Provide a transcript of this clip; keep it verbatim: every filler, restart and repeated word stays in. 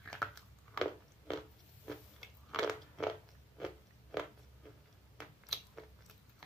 (no speech)